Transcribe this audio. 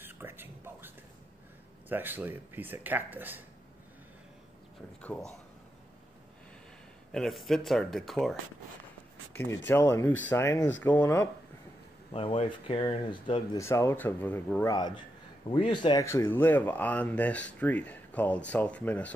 Scratching post. It's actually a piece of cactus. It's pretty cool. And it fits our decor. Can you tell a new sign is going up? My wife Karen has dug this out of the garage. We used to actually live on this street called South Minnesota.